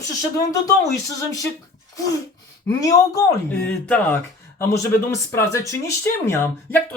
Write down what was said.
Przyszedłem do domu, jeszcze żem się nie ogolił. Tak, a może będą sprawdzać, czy nie ściemniam? Jak to?